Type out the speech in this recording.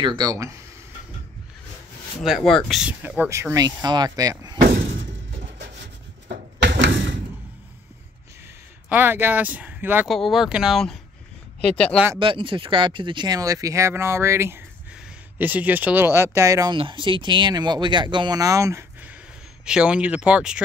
Going. That works. That works for me. I like that. Alright guys, if you like what we're working on, hit that like button, subscribe to the channel if you haven't already. This is just a little update on the C10 and what we got going on, showing you the parts truck.